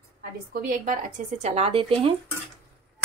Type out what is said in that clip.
अब इसको भी एक बार अच्छे से चला देते हैं।